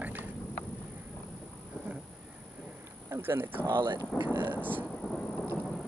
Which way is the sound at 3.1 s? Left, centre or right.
Right.